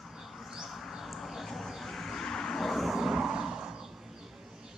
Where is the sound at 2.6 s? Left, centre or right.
Centre.